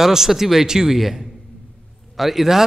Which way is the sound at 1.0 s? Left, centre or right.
Centre.